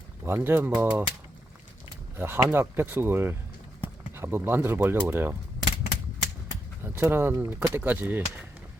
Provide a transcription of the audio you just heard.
완전 뭐 한약 백숙을 한번 만들어 보려고 그래요. 저는 그때까지.